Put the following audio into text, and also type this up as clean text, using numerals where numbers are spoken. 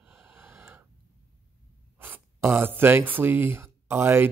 Thankfully, I